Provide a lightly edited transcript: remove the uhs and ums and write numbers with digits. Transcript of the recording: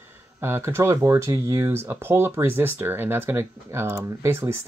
controller board to use a pull-up resistor, and that's going to basically